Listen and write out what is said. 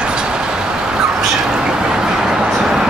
Caution.